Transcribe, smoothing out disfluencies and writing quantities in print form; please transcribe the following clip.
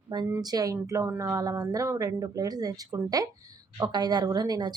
మంచిగా ఇంట్లో ఉన్న వాళ్ళమందరం 2 ప్లేట్స్ తెచ్చుకుంటే ఒక 5-6 తినచ్చు.